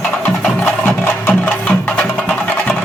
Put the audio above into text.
(no speech)